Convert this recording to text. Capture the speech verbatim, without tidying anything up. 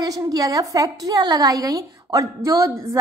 किया गया, फैक्ट्रियां लगाई गई और जो।